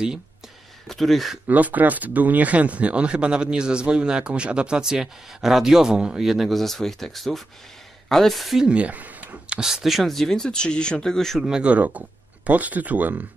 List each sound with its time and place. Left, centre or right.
0.8 s speech: centre
1.5 s speech: right; by 8.6 s centre
8.6 s speech: right
9.5 s speech: centre
11.6 s speech: right